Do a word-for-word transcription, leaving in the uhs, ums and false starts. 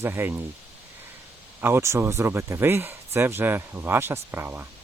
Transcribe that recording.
За геній. А от що зробите ви, це вже ваша справа.